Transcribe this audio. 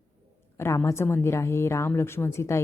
रामाचं मंदिर आहे. राम, लक्ष्मण, सीता.